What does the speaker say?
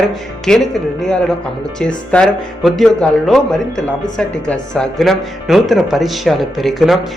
కీలక నిర్ణయాలను అమలు చేస్తారు. ఉద్యోగాల్లో మరింత లాభసాటిగా సాగనం. నూతన పరిచయాలు పెరిగిన.